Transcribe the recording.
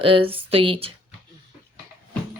Стоїть.